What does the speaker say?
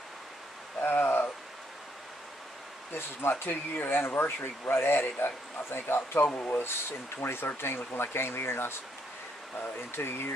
This is my 2-year anniversary right at it. I think October was in 2013 was when I came here, and I in 2 years.